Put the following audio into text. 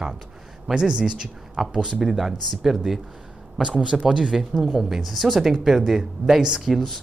Mas existe a possibilidade de se perder. Mas como você pode ver, não compensa. Se você tem que perder 10 quilos,